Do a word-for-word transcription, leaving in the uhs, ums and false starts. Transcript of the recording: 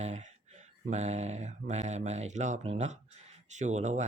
มามามาอีกรอบหนึ่งเนาะ อยู่ระหว่าง